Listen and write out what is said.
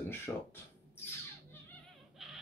Shot.